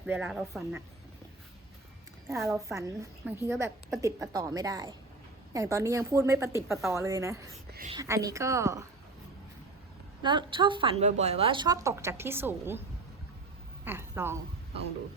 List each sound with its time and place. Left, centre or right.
0.0 s speech: centre
2.3 s a woman's voice: centre
7.7 s speech: right
7.9 s a woman's voice: centre
10.2 s a woman's voice: centre
13.8 s a woman's voice: centre